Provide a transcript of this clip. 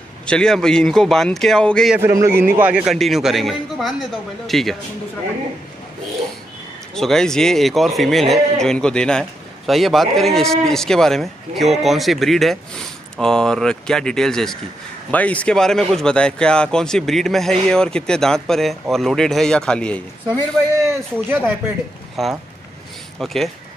चलिए अब इनको बांध के आओगे या फिर हम लोग इन्हीं को आगे कंटिन्यू करेंगे? मैं इनको बांध देता हूँ पहले। ठीक है। सो गाइज़ ये एक और फीमेल है जो इनको देना है। तो आइए बात करेंगे इसके बारे में कि वो कौन सी ब्रीड है और क्या डिटेल्स है इसकी। भाई इसके बारे में कुछ बताएं, क्या कौन सी ब्रीड में है ये और कितने दांत पर है और लोडेड है या खाली है ये? समीर भाई ये सोजत हाइपेड है। हाँ ओके।